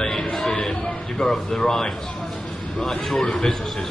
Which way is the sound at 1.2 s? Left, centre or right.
Centre.